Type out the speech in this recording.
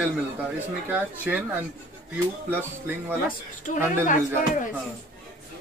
मिलता है। इसमें क्या है, chain and PU plus sling वाला हैंडल मिल जाएगा। हाँ।